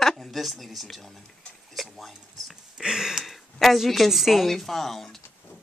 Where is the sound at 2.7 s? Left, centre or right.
Centre.